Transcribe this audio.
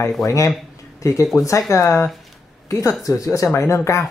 Của anh em. Thì cái cuốn sách kỹ thuật sửa chữa xe máy nâng cao.